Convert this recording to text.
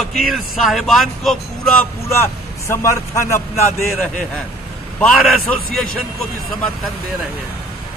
वकील साहिबान को पूरा पूरा समर्थन अपना दे रहे हैं, बार एसोसिएशन को भी समर्थन दे रहे हैं।